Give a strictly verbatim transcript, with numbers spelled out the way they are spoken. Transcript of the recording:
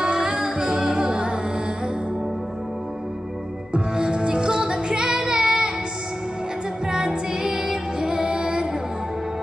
Bila. Gdje god da kreneš, ja te pratim vjerno.